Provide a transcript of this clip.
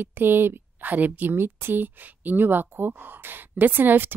Harebwa imiti, inyubako ndetse n'abafite.